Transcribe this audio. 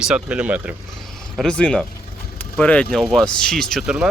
50 мм. Резина передня у вас 6,14.